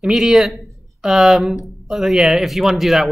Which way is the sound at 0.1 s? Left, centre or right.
Centre.